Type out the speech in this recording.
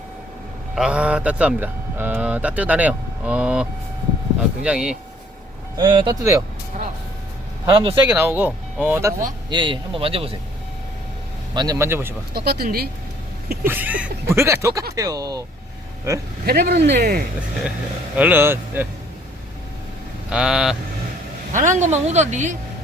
아, 따뜻합니다. 아, 따뜻하네요. 굉장히, 예, 따뜻해요. 바람도 세게 나오고, 따뜻. 나와? 예, 한번 만져보세요. 만져보셔봐. 똑같은데? 뭐가 똑같아요. 베레버렸네. 얼른. 예. 아, 안 한 것만 못하디?